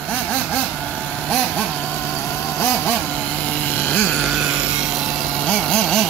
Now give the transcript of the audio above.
(no speech)